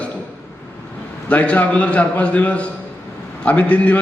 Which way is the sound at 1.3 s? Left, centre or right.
Left.